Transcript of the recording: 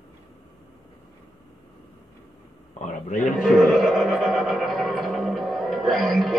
Ahora Brian Fury. Round.